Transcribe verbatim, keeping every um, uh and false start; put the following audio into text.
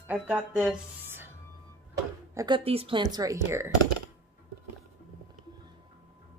I've got this, I've got these plants right here.